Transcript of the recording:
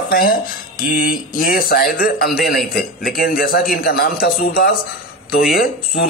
हैं कि ये शायद अंधे नहीं थे, लेकिन जैसा कि इनका नाम था सूरदास, तो ये सूर।